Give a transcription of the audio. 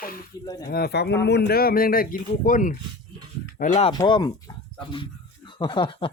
คนมากินเลยเนี่ย เออ ฝักมุ่นๆ เด้อ มันยังได้กินคู่คน ไอ้ลาบพร้อม